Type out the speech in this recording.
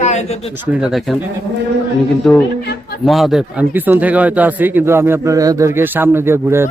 পুষ্করিণীটা দেখেন, উনি কিন্তু মহাদেব। আমি পিছন থেকে হয়তো আছি, কিন্তু আমি আপনাদেরকে সামনে দিয়ে ঘুরে।